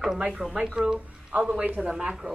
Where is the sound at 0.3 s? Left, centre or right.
Centre.